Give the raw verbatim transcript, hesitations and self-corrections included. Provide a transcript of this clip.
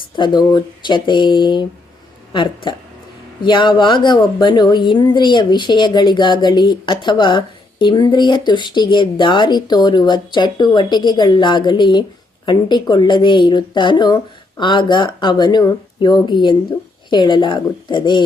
ತದೋಚ್ಯತೆ. ಅರ್ಥ: ಯಾವಾಗ ಒಬ್ಬನು ಇಂದ್ರಿಯ ವಿಷಯಗಳಿಗಾಗಲಿ ಅಥವಾ ಇಂದ್ರಿಯ ತುಷ್ಟಿಗೆ ದಾರಿ ತೋರುವ ಚಟುವಟಿಕೆಗಳಲ್ಲಾಗಲಿ ಅಂಟಿಕೊಳ್ಳದೇ ಇರುತ್ತಾನೋ, ಆಗ ಅವನು ಯೋಗಿಯೆಂದು ಹೇಳಲಾಗುತ್ತದೆ.